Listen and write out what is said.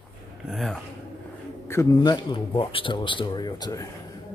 Now, couldn't that little box tell a story or two?